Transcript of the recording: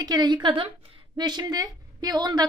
Bir kere yıkadım ve şimdi bir 10 dakika.